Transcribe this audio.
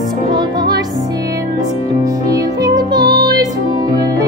Of our sins, healing those who